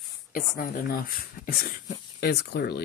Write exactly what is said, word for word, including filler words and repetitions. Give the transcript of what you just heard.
It's not enough. It's, it's clearly.